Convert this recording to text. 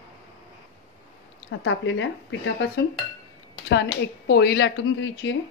आता आपल्याला पिठापासून छान एक पोळी लाटून घ्यायची आहे.